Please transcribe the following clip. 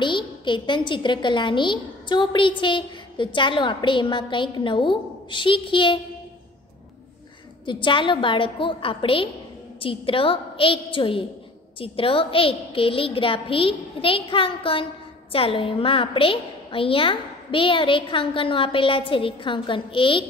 કેતન ચિત્રકલાની ચોપડી છે. તો ચાલો આપણે એમાં કંઈક નવું શીખીએ. તો ચાલો બાળકો, આપણે ચિત્ર 1 જોઈએ. ચિત્ર 1, કેલિગ્રાફી રેખાંકન. ચાલો એમાં આપણે અહીંયા બે રેખાંકનો આપેલા છે, રેખાંકન 1.